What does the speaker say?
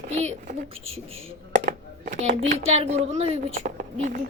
Bir bu küçük. Yani büyükler grubunda bir buçuk bir bu.